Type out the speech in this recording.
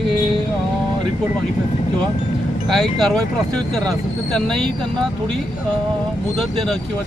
Report मागितले असतील किंवा काही कारवाई प्रस्तावित करणार असेल, तर त्यांनाही त्यांना थोडी मुदत देणं किंवा.